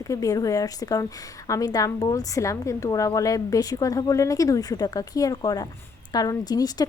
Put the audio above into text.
থেকে বের হয়ে আসছি, কারণ আমি দাম বলছিলাম কিন্তু ওরা বলে বেশি কথা বললে নাকি 200 টাকা। কী আর করা, কারণ জিনিসটা।